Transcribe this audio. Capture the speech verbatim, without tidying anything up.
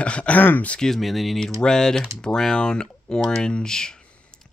Excuse me. And then you need red, brown, orange,